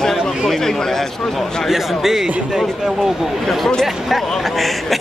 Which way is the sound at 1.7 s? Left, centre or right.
Centre.